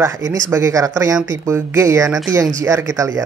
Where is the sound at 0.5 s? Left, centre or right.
Centre.